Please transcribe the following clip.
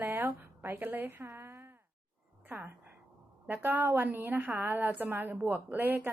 แล้วไปกันเลยค่ะ ค่ะ แล้วก็วันนี้นะคะเราจะมาบวกเลขกัน